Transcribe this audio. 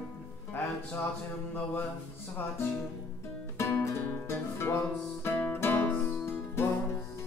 And taught him the words of our tune. Waltz, waltz, waltz.